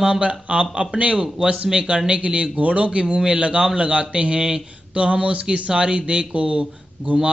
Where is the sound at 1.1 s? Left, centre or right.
Centre.